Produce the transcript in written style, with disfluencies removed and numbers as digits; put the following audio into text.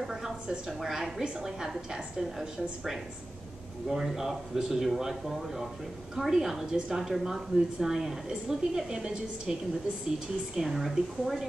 River Health System, where I recently had the test in Ocean Springs. Going up, this is your right coronary artery. Cardiologist Dr. Mahmoud Zayat is looking at images taken with a CT scanner of the coronary.